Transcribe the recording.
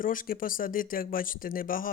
Трошки посадити, як бачите, небагато.